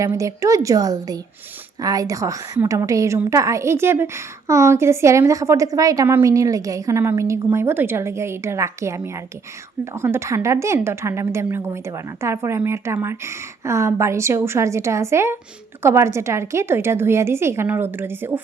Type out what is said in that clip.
মধ্যে একটু জল দিই। আর দেখো মোটামুটি এই রুমটা। আর এই যে কিন্তু চেয়ারের মধ্যে কাপড় দেখতে পাই, এটা আমার মিনির লেগে, এখানে আমার মিনি ঘুমাইবো, তো এটার লেগে এটা রাখি আমি আর কি। এখন তো ঠান্ডার দিন, তো ঠান্ডার মধ্যে আমরা ঘুমাইতে পারি না। তারপরে আমি একটা আমার বাড়ির উষার যেটা আছে কভার যেটা আর কি, তো এটা ধুইয়া দিছি, এখানে রৌদ্র দিছি। উফ।